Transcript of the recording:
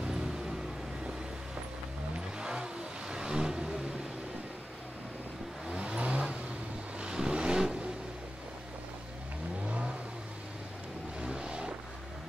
(no speech)